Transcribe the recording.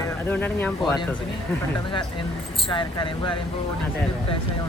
അതുകൊണ്ടാണ് ഞാൻ പോകാത്തത്. പെട്ടെന്ന് കരയുമ്പോൾ. അതെ.